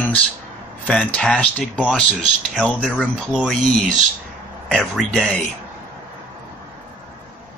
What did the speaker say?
Fantastic bosses tell their employees every day.